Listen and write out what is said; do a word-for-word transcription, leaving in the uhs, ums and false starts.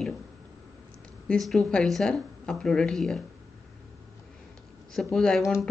These two files are uploaded here. Suppose I want to.